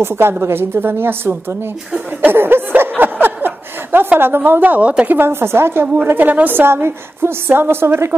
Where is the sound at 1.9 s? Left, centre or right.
Right.